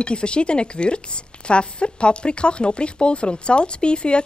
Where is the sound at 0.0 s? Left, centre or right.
Left.